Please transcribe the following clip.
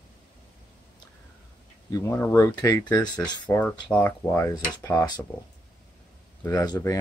You want to rotate this as far clockwise as possible, because as the